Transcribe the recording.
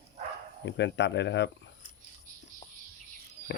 นี่เพื่อนตัดเลยนะครับ